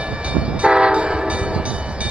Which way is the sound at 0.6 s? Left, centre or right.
Right.